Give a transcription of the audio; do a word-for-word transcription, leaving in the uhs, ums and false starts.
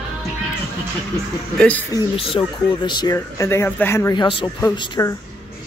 This theme is so cool this year, and they have the Henry Hustle poster.